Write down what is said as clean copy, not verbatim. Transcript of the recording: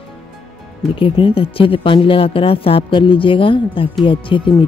देखिए फ्रेंड्स, अच्छे से पानी लगाकर आप साफ़ कर लीजिएगा ताकि अच्छे से।